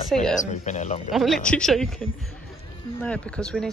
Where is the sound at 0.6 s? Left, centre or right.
Left.